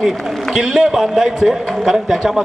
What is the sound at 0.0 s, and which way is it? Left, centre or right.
A man's voice, centre.